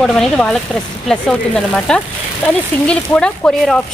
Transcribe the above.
అనేది వాళ్ళకి ప్లస్ అవుతుంది అనమాట. కానీ సింగిల్ కూడా కొరియర్ ఆప్షన్.